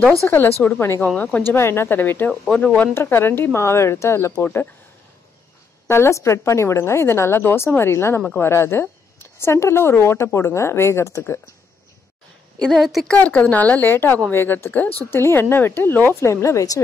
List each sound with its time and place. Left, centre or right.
0.3 s speech: left
1.0 s speech: centre
1.4 s speech: left
2.5 s speech: centre
2.9 s a woman's voice: left
5.9 s a woman's voice: left
12.5 s a woman's voice: centre; by 16.8 s left